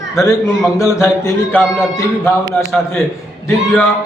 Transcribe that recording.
દરેકનું મંગલ થાય તેવી કામના, તેવી ભાવના સાથે દિવ્ય.